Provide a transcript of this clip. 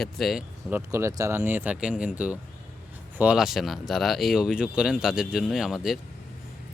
ক্ষেত্রে লটকলের চারা নিয়ে থাকেন কিন্তু ফল আসে না, যারা এই অভিযোগ করেন তাদের জন্যই আমাদের।